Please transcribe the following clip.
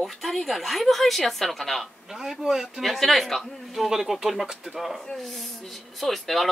お二人がライブ配信やってたのかな。ライブはやってない。やってないですか。動画でこう撮りまくってた。そうですね。